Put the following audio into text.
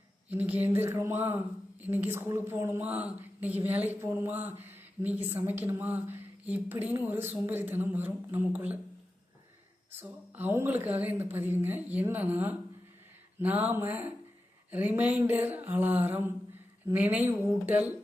இன்றைக்கி எழுந்திருக்கணுமா, இன்றைக்கி ஸ்கூலுக்கு போகணுமா, இன்றைக்கி வேலைக்கு போகணுமா, இன்றைக்கி சமைக்கணுமா, இப்படின்னு ஒரு சோம்பேறித்தனம் வரும் நமக்குள்ளே. ஸோ அவங்களுக்காக இந்த பதிவுங்க. என்னென்னா, நாம் ரிமைண்டர் அலாரம், நினைவூட்டல்.